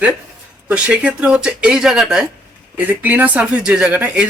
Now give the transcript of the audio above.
তো সেক্ষেত্রে হচ্ছে এই জায়গাটায়, এই যে ক্লিনার সারফেস যে জায়গাটা, এই